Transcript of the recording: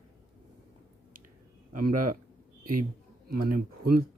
আমরা এই মানে ভুল।